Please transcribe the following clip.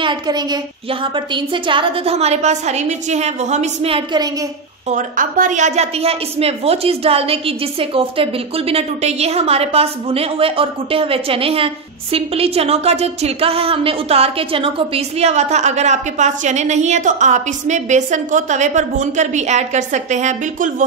Add करेंगे। यहाँ पर 3 से 4 अदद हमारे पास हरी मिर्ची हैं, वो हम इसमें ऐड करेंगे। और अब बारी आ जाती है इसमें वो चीज डालने की जिससे कोफ्ते बिल्कुल भी ना टूटे। ये हमारे पास भुने हुए और कुटे हुए चने हैं। सिंपली चनों का जो छिलका है हमने उतार के चनों को पीस लिया हुआ था। अगर आपके पास चने नहीं है तो आप इसमें बेसन को तवे पर भून कर भी ऐड कर सकते हैं, बिल्कुल।